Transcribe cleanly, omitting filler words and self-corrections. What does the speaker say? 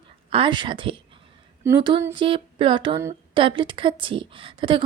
আর সাধে। নতুন যে প্লটন ট্যাবলেট খাচ্ছি তাতে।